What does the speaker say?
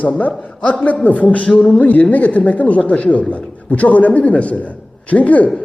İnsanlar akletme fonksiyonunu yerine getirmekten uzaklaşıyorlar. Bu çok önemli bir mesele. Çünkü